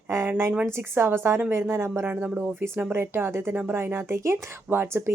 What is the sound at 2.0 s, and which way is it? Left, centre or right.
Speech, right.